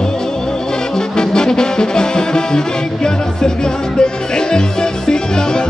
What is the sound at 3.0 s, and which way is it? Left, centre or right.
Music, left.